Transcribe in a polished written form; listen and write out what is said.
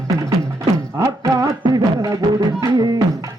ஆக்காத்தி விரல புடிச்சி.